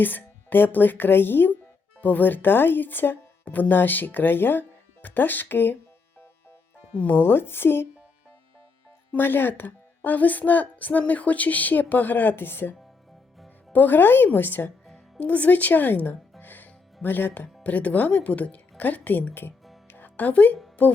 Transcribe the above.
Із теплих країв повертаються в наші края пташки. Молодці! Малята, а весна з нами хоче ще погратися. Пограємося? Ну, звичайно. Малята, перед вами будуть картинки, а ви